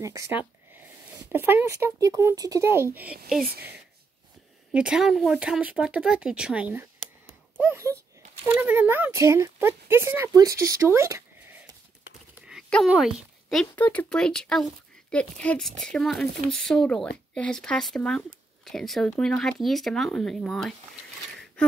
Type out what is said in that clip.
Next stop. The final stop you're going to today is the town where Thomas brought the birthday train. Oh, he went over the mountain, but this is not bridge destroyed. Don't worry, they built a bridge out that heads to the mountain from Sodor that has passed the mountain, so we don't have to use the mountain anymore.